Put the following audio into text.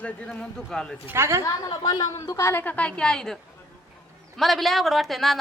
तिनं म्हणतो का आलं ते? का ग? नानाला बोलला म्हणून दुखायलंय का काय की आई? मला बी लय अवघड वाटतंय नाना.